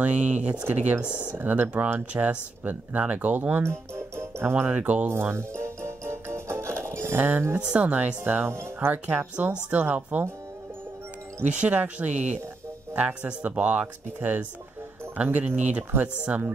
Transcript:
It's gonna give us another bronze chest, but not a gold one. I wanted a gold one. And it's still nice though. Heart capsule, still helpful. We should actually access the box because I'm gonna need to put some